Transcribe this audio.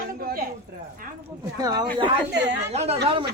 அவன் யாரு? ஏன்டா சாட?